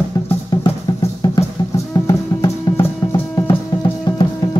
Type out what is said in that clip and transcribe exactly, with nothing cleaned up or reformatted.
(no speech)